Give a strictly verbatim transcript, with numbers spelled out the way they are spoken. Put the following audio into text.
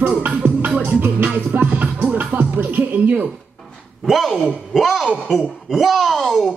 True. You thought you get nice body. Who the fuck was kidding you? Whoa, whoa, whoa!